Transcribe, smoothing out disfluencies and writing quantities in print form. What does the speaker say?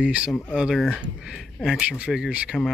Some other action figures come out.